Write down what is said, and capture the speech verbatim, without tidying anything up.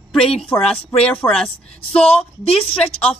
Praying for us, prayer for us. So this stretch of